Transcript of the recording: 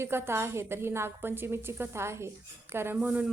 कथा आहे तर ही नागपंचमीची कथा आहे, कारण म्हणून.